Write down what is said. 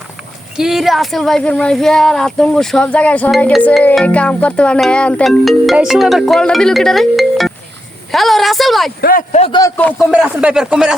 কি রাসেল ভাইপের মাইফিয়ার আতঙ্ক সব জায়গায় ছড়াই গেছে, এই কাম করতে পারে না হ্যান ত্যান। এই সময় আবার কলটা দিল কেটা রে? হ্যালো রাসেল ভাই। কমে রাসেল ভাইপার, কমে।